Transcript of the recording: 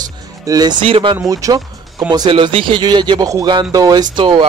les sirvan mucho. Como se los dije, yo ya llevo jugando esto.